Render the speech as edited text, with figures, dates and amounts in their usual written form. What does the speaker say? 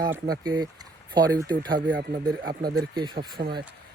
আপনাকে ফর ইউতে উঠাবে, আপনাদেরকে সবসময়।